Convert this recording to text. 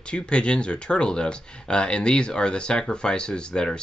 Two pigeons or turtledoves, and these are the sacrifices that are